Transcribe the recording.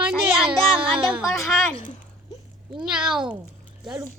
Saya Adam, Adam Farhan. Ingat tau. Jangan lupa.